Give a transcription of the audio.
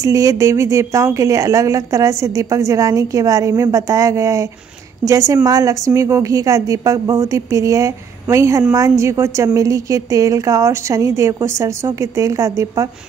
इसलिए देवी देवताओं के लिए अलग अलग तरह से दीपक जलाने के बारे में बताया गया है। जैसे माँ लक्ष्मी को घी का दीपक बहुत ही प्रिय है, वहीं हनुमान जी को चमेली के तेल का और शनि देव को सरसों के तेल का दीपक।